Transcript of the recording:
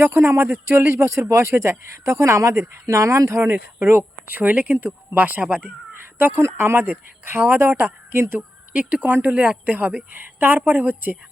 যখন আমাদের 40 বছর বয়স হয়ে যায়, তখন আমাদের নানান ধরনের রোগ শরীরে কিন্তু বাসা বাঁধে। তখন আমাদের খাওয়া দাওয়াটা কিন্তু একটু কন্ট্রোলে রাখতে হবে। তারপরে হচ্ছে।